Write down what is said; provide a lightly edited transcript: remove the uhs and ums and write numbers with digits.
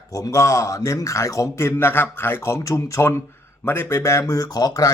ผมก็เน้นขายของกินนะครับ ขายของชุมชน ไม่ได้ไปแบมือขอใคร